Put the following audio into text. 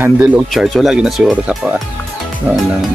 Handle og charge wala gyud na siguro sa ko ah. No, nang.